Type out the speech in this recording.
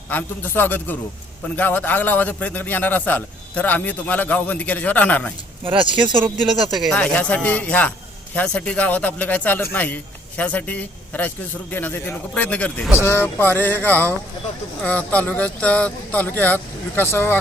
आम्ही तुमचं स्वागत करू, पण गावात आग लावायचा प्रयत्न येणार असाल तर आम्ही तुम्हाला गावबंदी केल्याशिवाय राहणार नाही. मग राजकीय स्वरूप दिलं जातं का याला? ह्यासाठी गावात आपलं काय चालत नाही, ह्यासाठी राजकीय स्वरूप देण्याचा ते लोक प्रयत्न करते. असं पारे हे गाव तालुक्यात विकास.